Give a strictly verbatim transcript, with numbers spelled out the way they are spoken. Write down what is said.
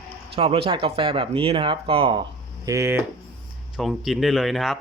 ชอบรสชาติกาแฟแบบนี้นะครับ ก็เท ชงกินได้เลยนะครับ